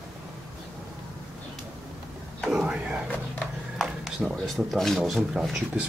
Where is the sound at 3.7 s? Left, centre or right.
Centre.